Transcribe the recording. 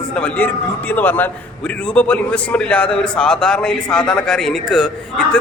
വലിയൊരു ബ്യൂട്ടി എന്ന് പറഞ്ഞാൽ ഒരു രൂപ പോലും ഇൻവെസ്റ്റ്മെന്റ് ഇല്ലാതെ ഒരു സാധാരണയിൽ സാധാരണക്കാരെ എനിക്ക്.